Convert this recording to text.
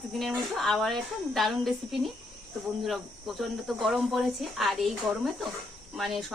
দিনের মতো আবার একটা দারুণ রেসিপি নিয়ে। তো বন্ধুরা, প্রচন্ড তো গরম পড়েছে, আর এই গরমে তো মানে।